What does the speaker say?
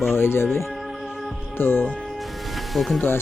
হয়ে যাবে। তো ও কিন্তু।